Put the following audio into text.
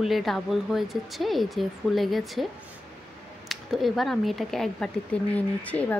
ফুলে ডাবল হয়ে যাচ্ছে, এই যে ফুলে গেছে। তো এবার আমি এটাকে এক বাটিতে নিয়ে নিচ্ছি। এবার।